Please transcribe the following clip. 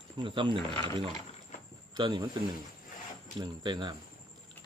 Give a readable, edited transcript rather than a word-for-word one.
มันก็ซ้ำหนึ่งนะครับพี่น้อง ตอนนี้มันเป็นหนึ่ง หนึ่งใต้น้ำ